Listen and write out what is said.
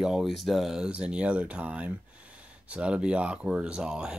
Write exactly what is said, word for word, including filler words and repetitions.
Always does any other time. So that'll be awkward as all hell.